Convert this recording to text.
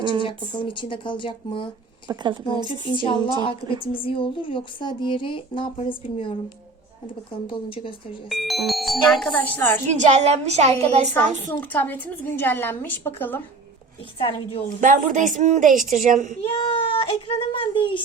Açılacak bakalım, içinde kalacak mı? Bakalım Ne olacak? İnşallah akıbetimiz iyi olur. Yoksa diğeri ne yaparız bilmiyorum. Hadi bakalım, dolunca göstereceğiz. Şimdi arkadaşlar Güncellenmiş arkadaşlar. Samsung tabletimiz güncellenmiş. Bakalım. İki tane video olur. Ben burada ismimi değiştireceğim. Ya ekran hemen değişti.